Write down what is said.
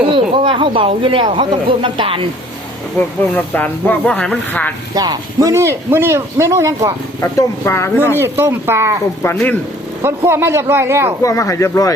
เพราะว่าเฮาเบาอยู่แล้ว เฮาต้องเพิ่มน้ำตาล เพิ่มน้ำตาล บ่ให้มันขาด จ้า มื้อนี้เมนูหยังเกาะ ต้มปลาพี่น้อง มื้อนี้ต้มปลา ต้มปลานิล เพิ่นคั่วมาเรียบร้อยแล้ว เพิ่นคั่วมาให้เรียบร้อย